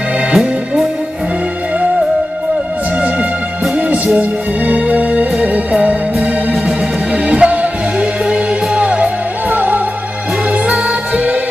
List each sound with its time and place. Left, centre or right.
0.3 s music: centre
3.9 s music: right
7.2 s music: right